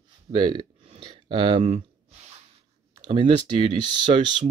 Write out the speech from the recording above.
There. I mean, this dude is so small.